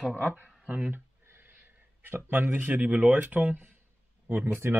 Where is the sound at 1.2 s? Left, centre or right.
Right.